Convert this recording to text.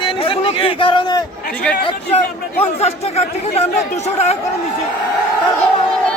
এগুলো কি কারণে 150 টাকার টিকিট আমরা 200 টাকা করে নিছি। তারপর।